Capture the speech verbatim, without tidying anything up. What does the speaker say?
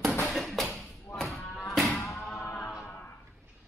哇！